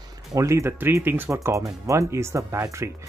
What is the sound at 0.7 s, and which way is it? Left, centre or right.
Speech, right.